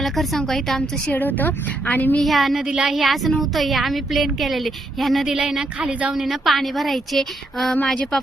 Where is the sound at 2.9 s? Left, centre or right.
Centre.